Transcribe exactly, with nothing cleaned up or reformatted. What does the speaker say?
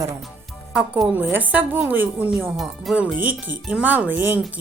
А колеса були у нього великі і маленькі.